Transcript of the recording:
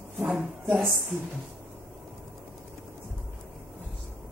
Fantástico.